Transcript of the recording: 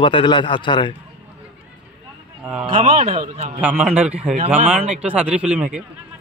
बता दिला अच्छा रहे। घमंड एक तो सादरी फिल्म है के।